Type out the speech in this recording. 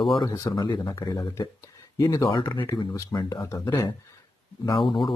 ಹಲವಾರು ಹೆಸರಿನಲ್ಲಿ ಇದನ್ನು ಕರೆಯಲಾಗುತ್ತೆ. ಏನಿದು ಆಲ್ಟರ್ನೇಟಿವ್ ಇನ್ವೆಸ್ಟ್ಮೆಂಟ್ ಅಂತಂದರೆ, ನಾವು ನೋಡುವ.